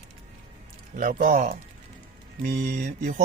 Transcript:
แล้วก็ มี Eco